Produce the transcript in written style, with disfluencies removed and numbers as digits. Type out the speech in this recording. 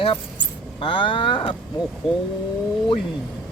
ครับ ป๊าบโอ้โห